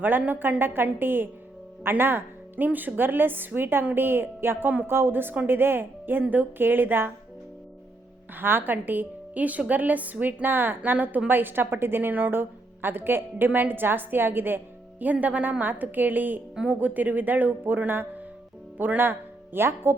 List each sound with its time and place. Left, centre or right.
0.0 s a woman's voice: right
2.6 s a woman's voice: right
4.9 s a woman's voice: right
8.4 s a woman's voice: right
19.5 s a woman's voice: right